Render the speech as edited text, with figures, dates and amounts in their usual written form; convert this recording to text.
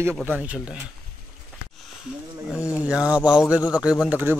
ये पता नहीं चलता है। यहाँ आप आओगे तो तकरीबन।